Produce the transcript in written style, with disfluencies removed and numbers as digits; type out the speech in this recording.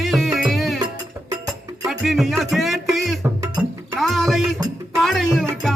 பட்டினியா சேர்த்து நாளை பாடையில.